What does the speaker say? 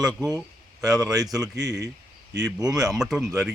పేద రైతులకి ఈ భూమి అమ్మటం జరిగింది.